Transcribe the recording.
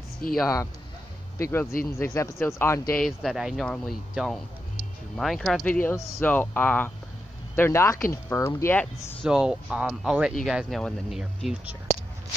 See, BigWorld Season 6 episodes on days that I normally don't do Minecraft videos, so, they're not confirmed yet, so, I'll let you guys know in the near future.